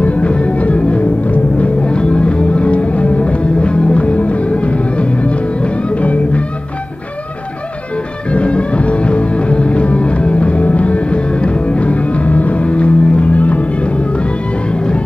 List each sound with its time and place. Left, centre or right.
0.0 s music: left
8.3 s music: left